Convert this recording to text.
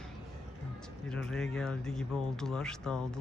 Evet, bir araya geldi gibi oldular, dağıldılar.